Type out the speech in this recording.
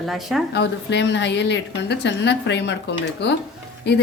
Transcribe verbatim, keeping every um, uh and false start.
ಆಶಾ? ಹೌದು, ಫ್ಲೇಮ್ನ ಹೈಯಲ್ಲೇ ಇಟ್ಕೊಂಡು ಚೆನ್ನಾಗಿ ಫ್ರೈ ಮಾಡ್ಕೊಬೇಕು. ಇದು.